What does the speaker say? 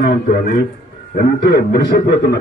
ఎంతో మురిసిపోతున్న.